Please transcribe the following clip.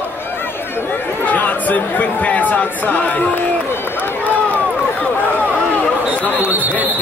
Johnson, quick pass outside. Someone's head.